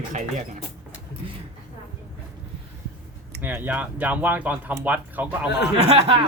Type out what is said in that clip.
ใครเรียกนะ เนี่ยยามว่างตอนทำวัดเขาก็เอามา